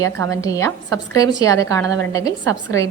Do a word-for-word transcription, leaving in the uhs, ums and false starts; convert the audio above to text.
Comment ചെയ്യുക. Subscribe ചെയ്യാതെ കാണുന്നവരുണ്ടെങ്കിൽ സബ്സ്ക്രൈബ്.